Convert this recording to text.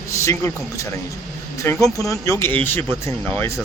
Single comb 차량이죠. Twin comb는 여기 AC 버튼이 나와 있어서.